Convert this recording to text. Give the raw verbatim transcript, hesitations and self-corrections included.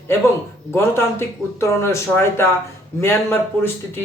এবং গণতান্ত্রিক উত্তরণের সহায়তা, মিয়ানমার পরিস্থিতি।